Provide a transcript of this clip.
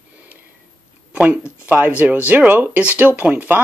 0.500 is still 0.5.